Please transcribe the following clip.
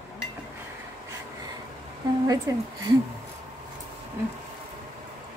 হ্যাঁ, হয়েছে।